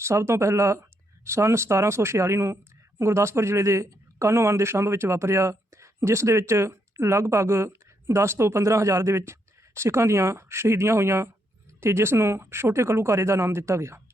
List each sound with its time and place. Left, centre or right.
0.0 s speech: right